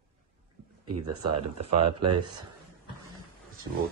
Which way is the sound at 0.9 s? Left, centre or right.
Right.